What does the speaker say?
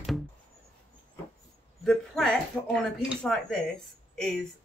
The prep on a piece like this is